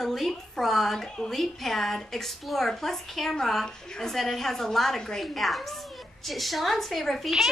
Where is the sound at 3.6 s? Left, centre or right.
Centre.